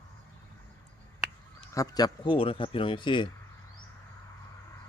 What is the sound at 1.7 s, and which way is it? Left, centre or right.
Speech, centre.